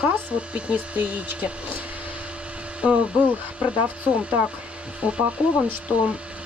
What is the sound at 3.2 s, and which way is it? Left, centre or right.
Speech, right.